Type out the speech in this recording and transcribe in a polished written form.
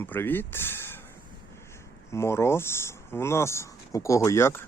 Привіт. Мороз у нас, у кого як.